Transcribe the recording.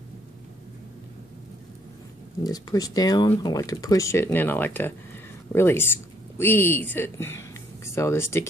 And just push down. I like to push it, and then I like to really squeeze it so the sticky